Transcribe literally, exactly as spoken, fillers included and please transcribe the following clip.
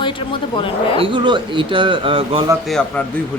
এটার মধ্যে বলেন ভাইয়া। এগুলো এটা আহ, গলাতে আপনার দুই ভরি।